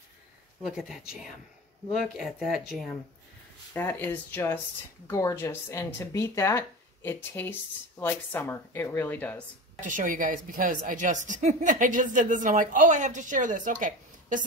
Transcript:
Look at that jam. Look at that jam. That is just gorgeous. And to beat that, it tastes like summer. It really does. I have to show you guys because I just did this and I'm like, oh, I have to share this. Okay. This